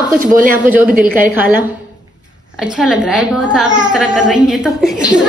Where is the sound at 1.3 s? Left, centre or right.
Centre.